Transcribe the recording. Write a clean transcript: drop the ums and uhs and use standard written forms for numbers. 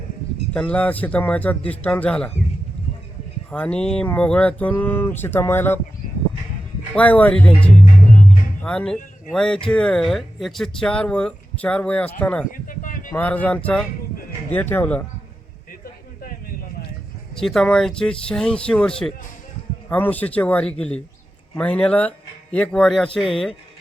त्यांना सीतामाईचा अधिष्ठान झाला आणि मोगळ्यातून सीतामाईला पायवारी त्यांची आणि वयाचे 104 वय असताना महाराजांचा देह ठेवला. सीतामाईचे 86 वर्षे आमुष्याची वारी केली. महिन्याला एक वारी असे.